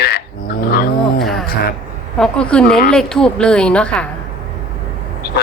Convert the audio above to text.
แหละ อ๋อ ค่ะ ครับ อ๋อก็คือเน้นเลขทูบเลยเนาะค่ะ